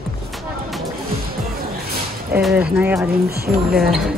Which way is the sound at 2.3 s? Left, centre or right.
Centre.